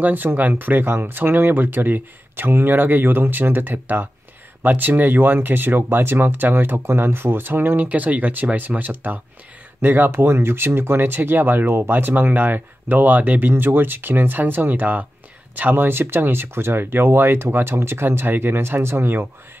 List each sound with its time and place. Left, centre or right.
0.0 s speech: right